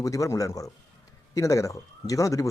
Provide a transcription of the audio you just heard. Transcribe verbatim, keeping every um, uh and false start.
প্রতিবার মূল্যায়ন করো। তিন দাগে দেখো, যে কোনো দুটি।